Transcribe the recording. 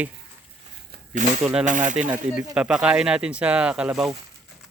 Pinutol na lang natin at ipapakain natin sa kalabaw.